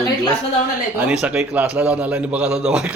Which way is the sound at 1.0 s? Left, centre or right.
Centre.